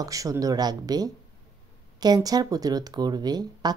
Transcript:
সুন্দর রাখবে, ক্যান্সার প্রতিরোধ করবে।